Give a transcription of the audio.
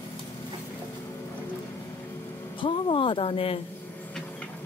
パワーだね。